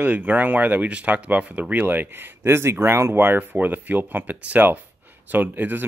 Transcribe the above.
The ground wire that we just talked about for the relay. This is the ground wire for the fuel pump itself. So it doesn't